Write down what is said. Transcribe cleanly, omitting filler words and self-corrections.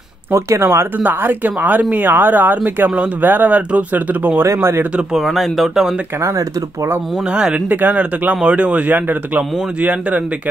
Okay, நம்ம அடுத்து இந்த 6 ஆர்மி கேம்பில் வந்து வேறு வேறு ட்ரூப்ஸ் எடுத்துகிட்டு போவோம். ஒரே மாதிரி எடுத்துகிட்டு போக வேணாம். இந்த விட்ட வந்து கெனான் எடுத்துகிட்டு போகலாம். 3 2 கெனான் எடுத்துக்கலாம். மறுபடியும் ஒரு ஜியாண்ட் எடுத்துக்கலாம். 3 ஜியாண்ட் 2.